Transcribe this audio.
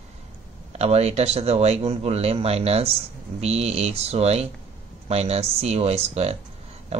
আবার এটার সাথে ওয়াই গুণ করলে minus b x y minus c y square.